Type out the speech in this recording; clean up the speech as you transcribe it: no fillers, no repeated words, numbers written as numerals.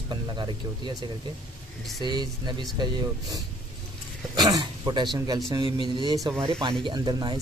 लगा रखी होती है ऐसे करके, जिससे जितना भी इसका ये पोटेशियम कैल्शियम ये मिल ये सब हमारे पानी के अंदर ना आए।